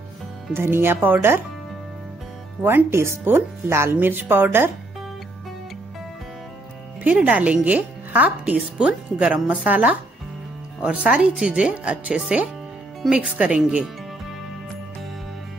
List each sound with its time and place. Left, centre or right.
0.6 s speech: right
2.6 s speech: right
3.9 s speech: right
7.0 s speech: right
8.7 s speech: right